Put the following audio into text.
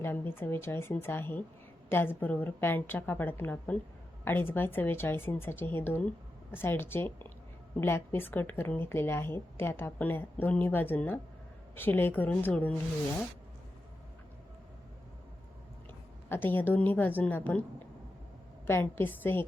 लांबी 44 इंच आहे. त्याचबरोबर पॅन्टच्या कापडातून आपण 2.5 बाय 44 इंचाचे हे दोन साईडचे black piece cut करून घेतलेले आहेत. ते आता आपण दोन्ही बाजूंना शिलाई करून जोडून घेऊया. आता या दोन्ही बाजूंना आपण पॅन्ट पीसचं हे.